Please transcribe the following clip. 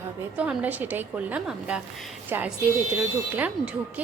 হবে। তো আমরা সেটাই করলাম, আমরা চার্জ দিয়ে ভেতরে ঢুকলাম, ঢুকে।